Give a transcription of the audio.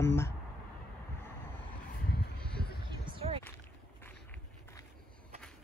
Sorry.